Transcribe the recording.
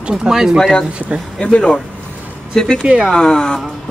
Quanto mais variado é melhor. Você vê que a.